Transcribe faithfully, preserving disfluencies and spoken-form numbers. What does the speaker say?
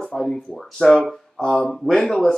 Fighting for. So um, when the